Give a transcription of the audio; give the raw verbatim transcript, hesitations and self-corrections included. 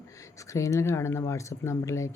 സ്ക്രീനിൽ കാണുന്ന വാട്സപ്പ് നമ്പറിലേക്ക്.